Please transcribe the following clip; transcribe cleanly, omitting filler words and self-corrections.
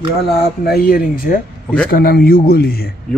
ये वाला अपना इयरिंग्स है, इसका नाम युगोली है।